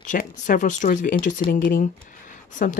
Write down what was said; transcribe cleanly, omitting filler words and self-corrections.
Check several stores if you're interested in getting something.